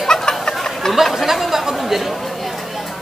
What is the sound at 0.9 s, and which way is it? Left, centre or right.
Speech, centre.